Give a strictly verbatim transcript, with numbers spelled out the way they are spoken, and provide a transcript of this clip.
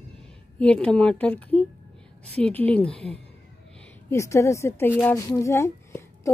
ये टमाटर की सीडलिंग है। इस तरह से तैयार हो जाए। तो।